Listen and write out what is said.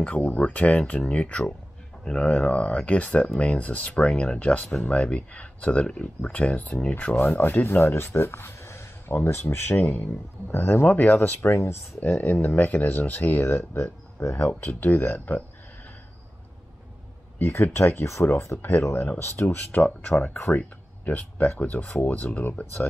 Called return to neutral, you know, and I guess that means a spring and adjustment maybe, so that it returns to neutral. I did notice that on this machine, there might be other springs in the mechanisms here that help to do that, but you could take your foot off the pedal and it was still trying to creep just backwards or forwards a little bit. So